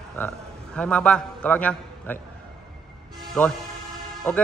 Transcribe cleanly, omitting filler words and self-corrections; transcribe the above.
2 3 các bác nhá. Đấy. Rồi. Ok.